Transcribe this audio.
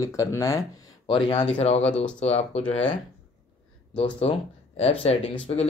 करना है और यहाँ दिख रहा होगा दोस्तों आपको जो है दोस्तों ऐप सेटिंग, इस पर।